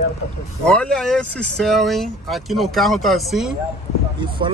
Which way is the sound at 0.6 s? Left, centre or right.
Centre.